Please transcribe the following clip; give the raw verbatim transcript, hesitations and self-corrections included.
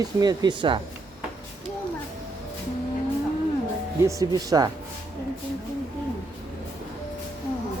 This means pizza. This is pizza. จริงจริงจริงจริงอืม.